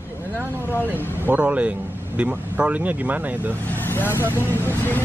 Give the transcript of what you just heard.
Ini anu rolling. Oh, rolling. Rollingnya gimana itu? Ya satu minggu sini.